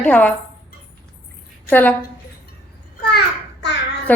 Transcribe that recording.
ठेवा, चला.